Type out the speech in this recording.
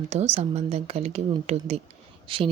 సంబంధం కలిగి ఉంటుంది. శని.